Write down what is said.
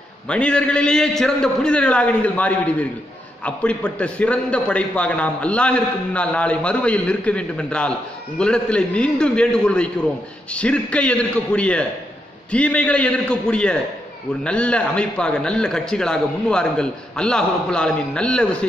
மனிதர்களிலேயே சிறந்த புனிதர்களாக நீங்கள் மாறிவிடுவீர்கள். அப்படிப்பட்ட சிறந்த படைப்பாக நாம் அல்லாஹிற்கு முன்னால் நாளை மறுமையில் நிற்க வேண்டும் என்றால் உங்களிடத்திலே மீண்டும் வேண்டுகோள் வைக்கிறோம், ஷிர்க்கை எதிர்க்கக்கூடிய, தீமைகளை எதிர்க்கக்கூடிய ஒரு நல்ல அமைப்பாக, நல்ல கட்சிகளாக முன்வாருங்கள். அல்லாஹ் ரப்புல் ஆலமீன் நல்ல விஷய.